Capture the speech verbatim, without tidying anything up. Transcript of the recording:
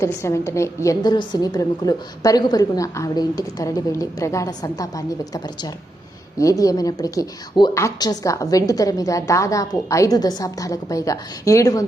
తెలిసిన వెంటనే ఎందరో సినీ ప్రముఖులు పరుగు పరుగున ఆవిడ ఇంటికి తరలి వెళ్లి ప్రగాఢ సంతాపాన్ని వ్యక్తపరిచారు. ఏది ఏమైనప్పటికీ ఓ యాక్ట్రెస్గా వెండితెర మీద దాదాపు ఐదు దశాబ్దాలకు పైగా ఏడు వందల.